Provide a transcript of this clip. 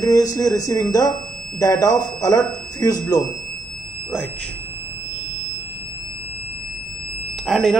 Continuously receiving the data of alert fuse blown, right? And in